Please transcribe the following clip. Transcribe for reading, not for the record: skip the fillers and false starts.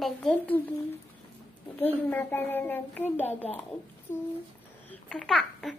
Udah jadi. Guys, makanan aku udah jadi. Kakak.